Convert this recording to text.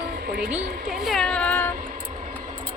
করে নিই।